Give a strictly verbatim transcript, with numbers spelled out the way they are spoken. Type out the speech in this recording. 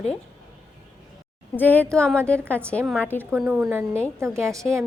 যেহেতু আমাদের কাছে মাটির কোনো উনান নেই, তো গ্যাসে আমি।